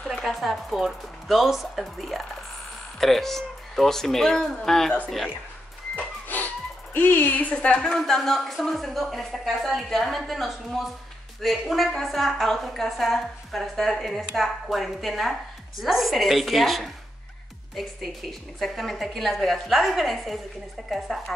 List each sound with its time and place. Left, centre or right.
0.0 s a woman's voice: centre
5.9 s a woman's voice: left; by 21.2 s centre